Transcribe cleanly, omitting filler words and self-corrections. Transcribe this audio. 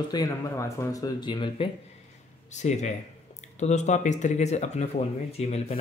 दोस्तों ये नंबर हमारे फ़ोन में जीमेल पे सेव है। तो दोस्तों आप इस तरीके से अपने फ़ोन में जीमेल पे।